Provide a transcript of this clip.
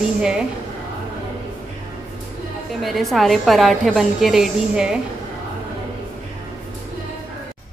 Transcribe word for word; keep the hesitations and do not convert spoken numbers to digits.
है। यहाँ पे मेरे सारे पराठे बनके रेडी है।